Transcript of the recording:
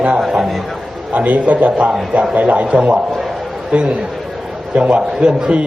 หน้ากัน อันนี้ก็จะต่างจากหลาย ๆ จังหวัด ซึ่ง จังหวัดเคลื่อนที่